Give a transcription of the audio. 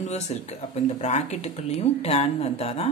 Inverse இருக்குது. அப்போ இந்த ப்ராக்கெட்டுக்குள்ளேயும் டேன் வந்தால் தான்.